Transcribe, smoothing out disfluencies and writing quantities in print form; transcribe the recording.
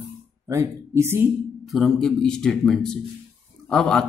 Right, इसी theorem के statement से। अब आते।